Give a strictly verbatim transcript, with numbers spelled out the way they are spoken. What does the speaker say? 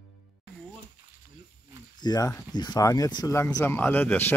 Ja, die fahren jetzt so langsam alle. Der Chef.